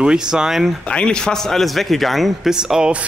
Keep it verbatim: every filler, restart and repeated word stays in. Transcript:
Durch sein. Eigentlich fast alles weggegangen, bis auf